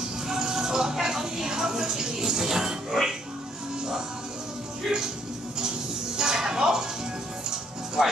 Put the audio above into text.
Coloca aqui, qual que é o? Tá bom?